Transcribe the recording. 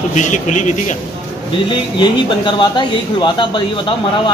तो बिजली खुली भी थी क्या? बिजली यही बंद करवाता है, यही खुलवाता है। ये बताओ मरा हुआ।